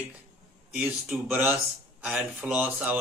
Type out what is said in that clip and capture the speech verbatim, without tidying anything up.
Is to brush and floss our.